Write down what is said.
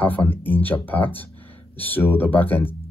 Half an inch apart, so the back and